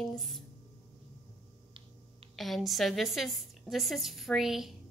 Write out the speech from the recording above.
And so this is free.